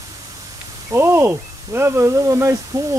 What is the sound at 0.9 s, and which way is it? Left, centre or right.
Speech, right.